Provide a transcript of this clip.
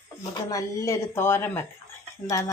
നമുക്ക് നല്ലൊരു തോരൻ വെക്കാം. എന്താണെന്ന്.